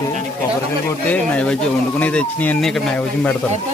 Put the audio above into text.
కొబ్బరికాయలు కొట్టి నైవేద్యం వండుకుని తెచ్చినవన్నీ ఇక్కడ నైవేద్యం పెడతారు.